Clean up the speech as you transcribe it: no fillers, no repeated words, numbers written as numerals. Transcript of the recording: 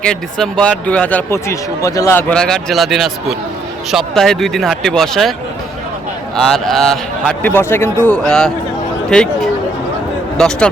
1 December 2025, উপজেলা ঘোড়াঘাট, জেলা দিনাজপুর। সপ্তাহে 2 দিন হাটটি বসে। আর হাটটি বসে কিন্তু ঠিক 10টার।